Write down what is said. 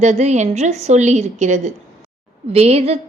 என்று சொல்லியிருக்கிறது. வேத.